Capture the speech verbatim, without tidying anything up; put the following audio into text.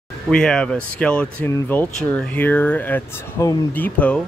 We have a skeleton vulture here at Home Depot.